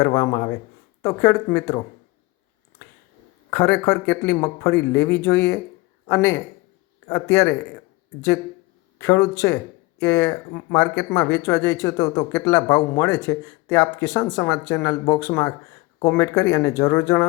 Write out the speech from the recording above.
કરવામાં આવે. તો ખેડૂત મિત્રો, ખરેખર કેટલી મગફળી લેવી જોઈએ અને અત્યારે જે ખેડૂત છે એ માર્કેટમાં વેચવા જાય છે તો કેટલા ભાવ મળે છે તે આપ કિસાન સમાજ ચેનલ બોક્સમાં કોમેન્ટ કરી અને જરૂર જણાવો.